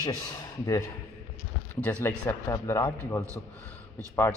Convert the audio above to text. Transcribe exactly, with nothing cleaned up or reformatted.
There, just like subscapular artery also, which parts.